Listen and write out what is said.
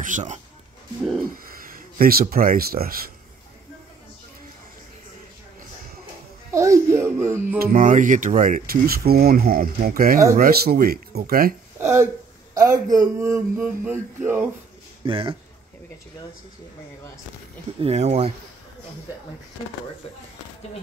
So they surprised us. I got my Tomorrow you get to ride it to school and home, okay? The rest of the week, okay? I got room myself. Yeah. Okay, we got your glasses. You didn't bring your glasses, did you? Yeah, why? Well, that might be paperwork, but give me.